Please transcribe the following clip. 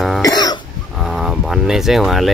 भन्ने चाहिँ उहाँले।